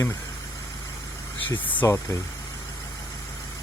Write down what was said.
600.